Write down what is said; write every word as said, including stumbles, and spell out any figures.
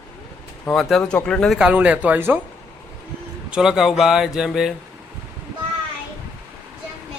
હા, અત્યારે તો ચોકલેટ નથી, કાલ હું લેતો આવીશ હો. ચલો કાઉ, બાય, જેમ બે. બાય.